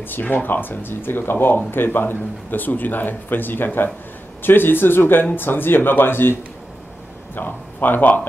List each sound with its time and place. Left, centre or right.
0.0 s speech: left
7.3 s speech: left